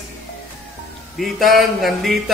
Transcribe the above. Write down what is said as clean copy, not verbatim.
Ditan, nandita.